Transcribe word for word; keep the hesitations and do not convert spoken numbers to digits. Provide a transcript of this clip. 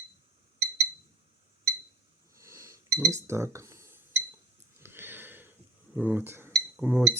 Ось так. От. Кому